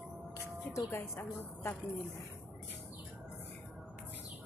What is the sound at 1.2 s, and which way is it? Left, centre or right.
Speech, left.